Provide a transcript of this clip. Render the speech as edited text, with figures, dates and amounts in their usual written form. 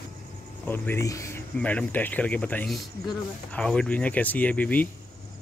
और मेरी madam test करके बताएंगी। How it कैसी है बेबी।